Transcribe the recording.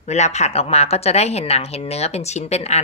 เวลาผัดออกมาก็จะได้เห็นหนังเห็นเนื้อเป็นชิ้นเป็นอัน